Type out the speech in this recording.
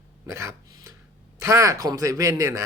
นะครับ ถ้าคอมเซเว่นเนี่ยนะ